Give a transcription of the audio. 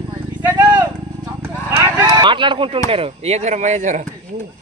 మాట్లాడుకుంటుండారు ఏ జ్వరం ఏ జ్వరం.